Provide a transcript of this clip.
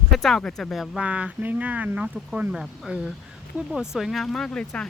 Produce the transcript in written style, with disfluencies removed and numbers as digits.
เขาเจ้าก็จะแบบว่าในงานเนาะทุกคนแบบ เออพูดโบสถ์สวยงามมากเลยจ้ะ